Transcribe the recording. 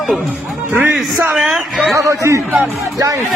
3 စမယ်နောက်တော့ကြည့်ကျိုင်း။